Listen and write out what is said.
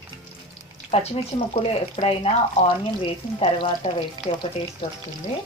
పచ్చిమిర్చి ముక్కలు ఎప్పుడైనా ఆనియన్ వేసిన తర్వాత వేస్తే ఒక టేస్ట్ వస్తుంది.